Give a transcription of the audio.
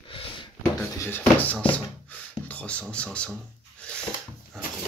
Donc là déjà ça fait 500, 300, 500.